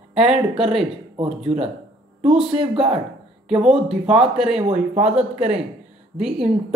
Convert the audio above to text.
And courage और जुर्रत, to safe guard कि वो दिफा करें, वो हिफाजत करें, दी।